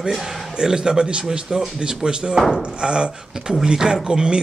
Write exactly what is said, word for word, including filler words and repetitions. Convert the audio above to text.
Él estaba dispuesto, dispuesto a publicar conmigo.